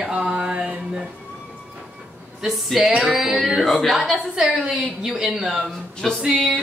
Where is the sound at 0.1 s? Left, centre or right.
Right.